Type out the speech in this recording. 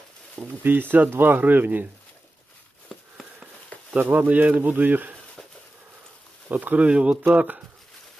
52 гривні. Так, ладно, я не буду їх, открою вот так.